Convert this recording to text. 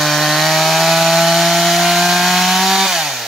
(no speech)